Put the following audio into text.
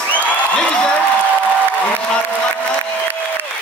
Ne güzel. Yeni şarkılarla.